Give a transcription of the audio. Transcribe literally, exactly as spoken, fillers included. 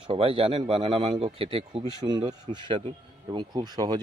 সবাই জানেন বানানা ম্যাঙ্গো খেতে খুবই সুন্দর, সুস্বাদু এবং খুব সহজে।